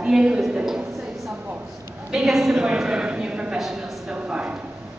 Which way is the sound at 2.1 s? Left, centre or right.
Centre.